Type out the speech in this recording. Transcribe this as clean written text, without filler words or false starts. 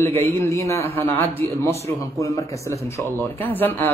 اللي جايين لينا هنعدي المصري وهنكون المركز الثالث ان شاء الله. لكن زنقه.